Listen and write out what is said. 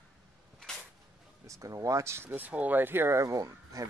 Just going to watch this hole right here. I won't have